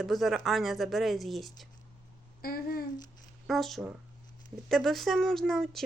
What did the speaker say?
Бо зараз Аня забере і з'їсть. Угу. Ну а що? Від тебе все можна очікувати.